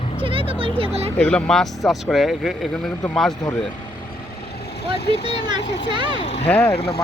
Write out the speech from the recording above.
সেটাই তো বলছি, এগুলা। এগুলো মাছ চাষ করে, এখানে কিন্তু মাছ ধরে। ওর ভিতরে মাছ আছে? হ্যাঁ, এগুলো।